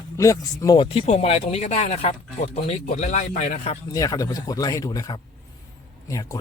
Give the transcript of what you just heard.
เลือกโหมดที่พวงมาลัยตรงนี้ก็ได้นะครับ กดตรงนี้กดไล่ๆไปนะครับเนี่ยครับเดี๋ยวผมจะกดไล่ให้ดูนะครับ เนี่ยกด